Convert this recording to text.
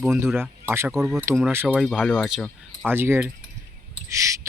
বন্ধুরা, আশা করব তোমরা সবাই ভালো আছো। আজকের।